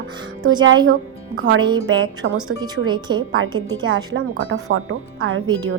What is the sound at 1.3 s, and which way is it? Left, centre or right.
Speech, right.